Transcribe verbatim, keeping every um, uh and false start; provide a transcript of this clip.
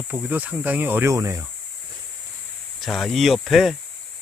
보기도 상당히 어려우네요. 자, 이 옆에.